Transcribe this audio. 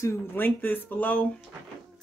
To link this below.